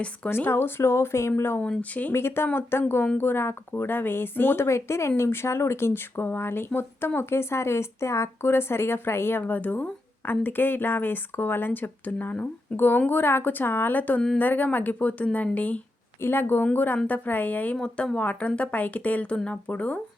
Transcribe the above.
వేసుకొని stove slow ఫ్లేమ్లో ఉంచి మిగతా మొత్తం గోంగూర ఆకు కూడా వేసి మూత పెట్టి 2 నిమిషాలు ఉడికించుకోవాలి. మొత్తం ఒకేసారి వేస్తే ఆకుకూర సరిగా ఫ్రై అవ్వదు, అందుకే ఇలా వేసుకోవాలని చెప్తున్నాను. గోంగూర ఆకు చాలా తొందరగా మగ్గిపోతుందండి. ఇలా గోంగూర అంతా ఫ్రై అయ్యి మొత్తం వాటర్ అంతా పైకి తేలుతున్నప్పుడు.